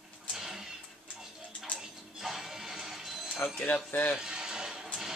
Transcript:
Oh, get up there.